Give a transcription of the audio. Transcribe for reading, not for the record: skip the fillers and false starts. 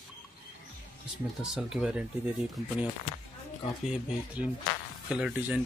इसमें 10 साल की वारंटी दे रही है कंपनी आपको। काफ़ी है बेहतरीन कलर डिजाइन।